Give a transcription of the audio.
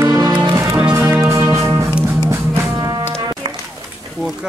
(no speech)